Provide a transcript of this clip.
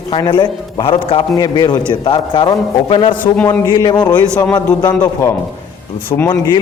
ফাইনালে ভারত কাপ নিয়ে বের হচ্ছে। তার কারণ ওপেনার শুভমন গিল এবং রোহিত শর্মার দুর্দান্ত ফর্ম। শুভমন গিল।